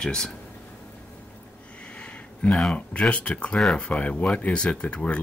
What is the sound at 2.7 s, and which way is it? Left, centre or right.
Speech, left.